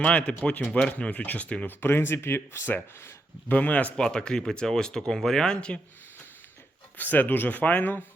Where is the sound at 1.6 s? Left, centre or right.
Left.